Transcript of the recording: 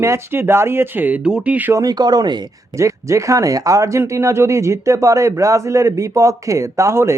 ম্যাচটি দাঁড়িয়েছে দুটি সমীকরণে, যেখানে আর্জেন্টিনা যদি জিততে পারে ব্রাজিলের বিপক্ষে, তাহলে।